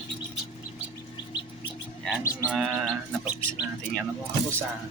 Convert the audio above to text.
Yan, mga napapisa natin ano mga boss.